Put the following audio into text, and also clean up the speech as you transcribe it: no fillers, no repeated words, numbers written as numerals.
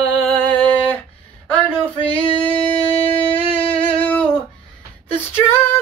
I know for you, the struggle.